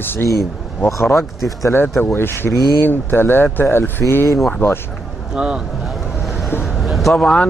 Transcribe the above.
90 وخرجت في 23/3/2011. طبعا.